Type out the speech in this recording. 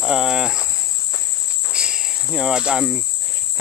You know, I'm